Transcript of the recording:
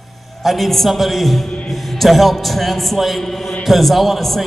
I need somebody to help translate because I want to say.